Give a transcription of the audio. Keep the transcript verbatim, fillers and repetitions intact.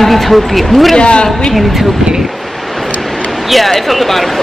Candytopia. We yeah, we Candytopia. Yeah, it's on the bottom.